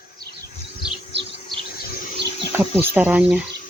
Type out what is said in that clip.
Капуста рання.